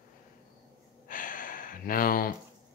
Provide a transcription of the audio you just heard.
No.